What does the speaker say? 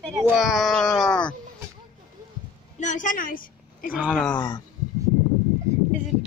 ¡Guau! No, esa no es. Es esta. ¡Hala! Es esta.